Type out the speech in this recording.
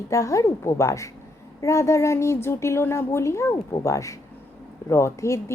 তাহার উপবাস। রাধারানী জুটিল না বলিয়া উপবাস। রথের।